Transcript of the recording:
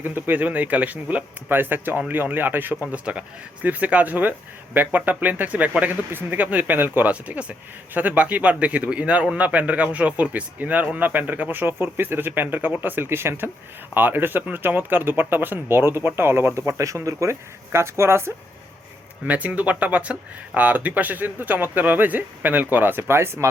কিন্তু পেয়ে যাবেন এই কালেকশনগুলো। প্রাইস থাকছে অনলি অনলি 2850 টাকা। স্লিভসে কাজ হবে, ব্যাকপার্টটা প্লেন থাকছে, ব্যাকপার্টটা কিন্তু পিছন থেকে আপনার প্যানেল করা আছে, ঠিক আছে। সাথে বাকি পার্ট দেখিয়ে দেবো। ইনার ওন্না প্যান্টের কাপড় সহ 4 পিস, ইনার ওন্না প্যান্টের কাপড় সহ 4 পিস। এটা হচ্ছে প্যান্টের কাপড়টা সিল্কি শ্যান্টেন। আর এটা হচ্ছে আপনার চমৎকার দুপাট্টা পাচ্ছেন, বড় দুপাট্টা, অল ওভার দুপাট্টায় সুন্দর করে কাজ করা আছে, ম্যাচিং দুপাট্টা পাচ্ছেন। আর দুই পাশে কিন্তু চমৎকারভাবে যে প্যানেল করা আছে। প্রাইস।